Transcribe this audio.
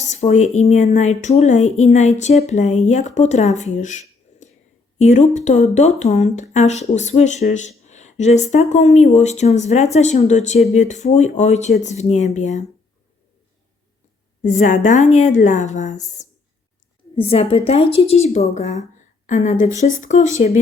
Swoje imię najczulej i najcieplej, jak potrafisz. I rób to dotąd, aż usłyszysz, że z taką miłością zwraca się do ciebie Twój Ojciec w niebie. Zadanie dla Was. Zapytajcie dziś Boga, a nade wszystko siebie.